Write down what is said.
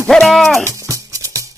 Fara.